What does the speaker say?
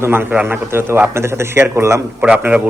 মাংস রান্না করতে তো আপনাদের সাথে শেয়ার করলাম, পরে আপনারা।